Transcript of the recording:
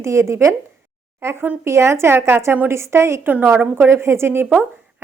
দিয়ে দিবেন। এখন পেঁয়াজ আর কাঁচামরিচটা একটু নরম করে ভেজে নিব।